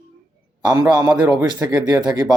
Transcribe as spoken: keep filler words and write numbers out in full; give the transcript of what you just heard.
আমরা আমাদের অফিস থেকে দিয়ে থাকি।